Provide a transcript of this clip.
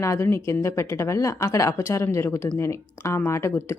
కింద పెట్టడం వల్ల అక్కడ అపచారం జరుగుతుంది అని. ఆ మాట గుర్తు.